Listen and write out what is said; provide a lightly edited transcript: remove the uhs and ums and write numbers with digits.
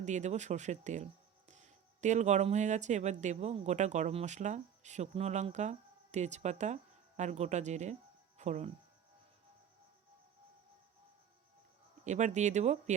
দিয়ে দেবো সর্ষের তেল। তেল গরম হয়ে গেছে, এবার দেব গোটা গরম মশলা, শুকনো লঙ্কা, তেজপাতা আর গোটা জিরে ফোড়ন। এবার দিয়ে দেবো।